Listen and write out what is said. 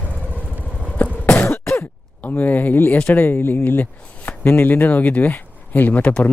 ಆಮೇಲೆ ಇಲ್ಲಿ ಎಸ್ಟರ್ಡೇ ಇಲ್ಲಿ ನಿನ್ನೆ ಇಲ್ಲಿಂದ ಹೋಗಿದ್ವಿ. ಇಲ್ಲಿ ಮತ್ತೆ.